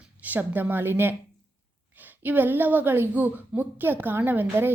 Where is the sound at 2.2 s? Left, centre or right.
Right.